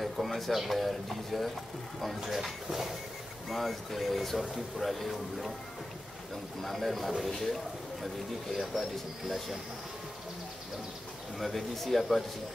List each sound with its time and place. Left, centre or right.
0.0 s speech: centre
6.6 s a man's voice: centre
11.3 s speech: centre